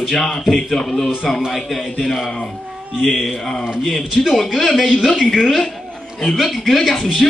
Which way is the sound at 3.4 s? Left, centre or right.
Centre.